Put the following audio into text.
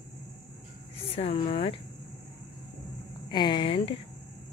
Summer and